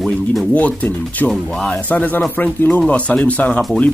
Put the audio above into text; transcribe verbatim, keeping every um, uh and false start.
Wengine wote ni mchongo. Haya, asante sana Frank Ilunga, wasalimu sana hapo ulipo.